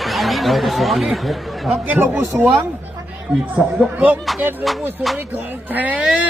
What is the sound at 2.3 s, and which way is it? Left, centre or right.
Speech, centre.